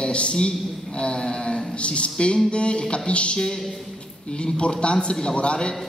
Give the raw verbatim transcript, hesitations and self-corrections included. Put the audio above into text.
Si, eh, si spende e capisce l'importanza di lavorare.